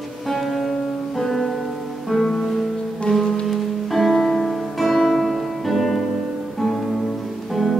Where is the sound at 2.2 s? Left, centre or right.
Centre.